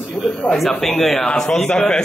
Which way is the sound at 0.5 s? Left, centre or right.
Centre.